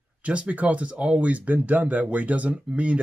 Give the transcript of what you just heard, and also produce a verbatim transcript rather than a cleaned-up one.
Just because it's always been done that way doesn't mean that.